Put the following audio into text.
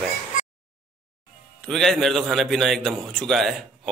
तो गाइस मेरा तो खाना पीना एकदम हो चुका है।